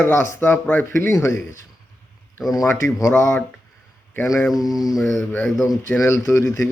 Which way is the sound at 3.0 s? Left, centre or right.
Left.